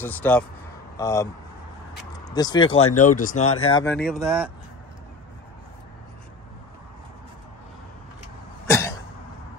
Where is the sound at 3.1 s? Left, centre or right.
Left.